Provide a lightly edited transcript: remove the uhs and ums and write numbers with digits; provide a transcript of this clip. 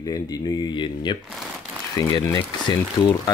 Leen di nuyu yéen ñëpp fi ngeen nekk seen tur.